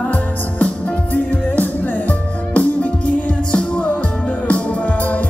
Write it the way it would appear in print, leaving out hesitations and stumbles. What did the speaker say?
Feeling blank, we begin to wonder why.